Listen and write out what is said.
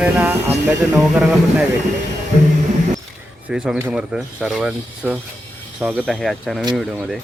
ना आंब्याचं नवं करायला पण नाही भेटलं. श्री स्वामी समर्थ, सर्वांचं स्वागत आहे आजच्या नवीन व्हिडिओमध्ये.